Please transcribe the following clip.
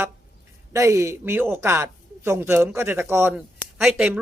ได้มีโอกาสส่งเสริมเกษตรกรให้เต็ม